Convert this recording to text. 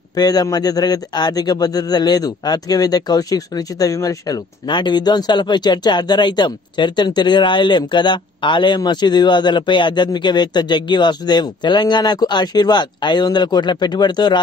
పేద మధ్యతరగతి ఆర్థిక భద్రత లేదు. ఆర్థికవేత్త కౌశిక్ సునిశ్చిత విమర్శలు. నాటి విధ్వంసాలపై చర్చ అర్ధరహితం. చరిత్రను తిరిగి రాయలేం కదా. ఆలయం మసీదు వివాదాలపై ఆధ్యాత్మికవేత్త జగ్గి వాసుదేవ్. తెలంగాణకు ఆశీర్వాద్. 500 కోట్ల పెట్టుబడితో.